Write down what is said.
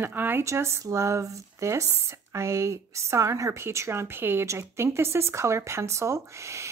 I just love this. I saw on her Patreon page, I think this is color pencil.